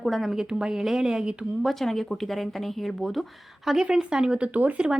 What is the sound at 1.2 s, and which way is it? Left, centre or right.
Speech, right.